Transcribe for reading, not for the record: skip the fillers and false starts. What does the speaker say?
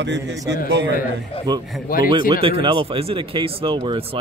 But with the Canelo fight, is it a case though where it's